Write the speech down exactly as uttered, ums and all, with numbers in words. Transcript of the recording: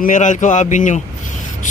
Meralco Avenue.